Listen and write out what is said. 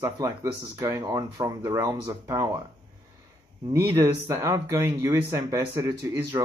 Stuff like this is going on from the realms of power. Nides, the outgoing US ambassador to Israel,